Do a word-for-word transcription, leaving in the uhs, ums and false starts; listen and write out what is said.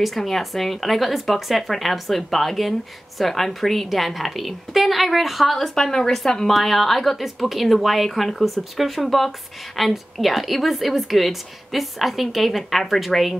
Coming out soon, and I got this box set for an absolute bargain, so I'm pretty damn happy. Then I read Heartless by Marissa Meyer. I got this book in the Y A Chronicles subscription box, and yeah, it was it was good. This, I think, gave an average rating.